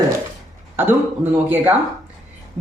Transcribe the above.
അതും ഒന്ന് നോക്കിയേക്കാം.